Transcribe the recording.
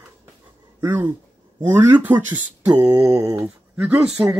Where do you put your stuff? You got so